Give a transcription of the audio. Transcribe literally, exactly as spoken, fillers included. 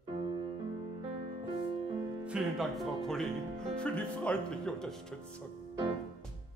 Vielen Dank, Frau Kollegin, für die freundliche Unterstützung.